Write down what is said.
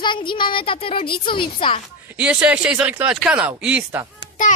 W Anglii mamy tatę, rodziców i psa. I jeszcze chcieli zareklamować kanał i Insta. Tak.